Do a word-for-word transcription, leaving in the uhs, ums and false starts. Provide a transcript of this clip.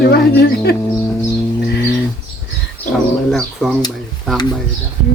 ว่าอีก ทำไว้แล้วสองใบสามใบแล้ว